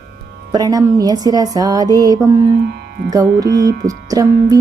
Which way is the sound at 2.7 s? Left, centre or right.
Right.